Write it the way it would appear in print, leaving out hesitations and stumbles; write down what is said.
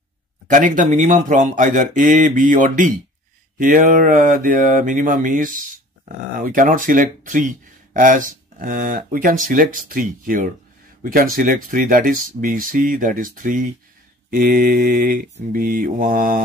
Connect the minimum from either A, B or D. Here the minimum is, we cannot select 3 as we can select 3 here. We can select 3, that is BC, that is 3, A, B, 1.